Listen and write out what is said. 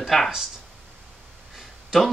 The past. Don't